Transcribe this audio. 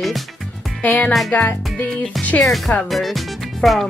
And I got these chair covers from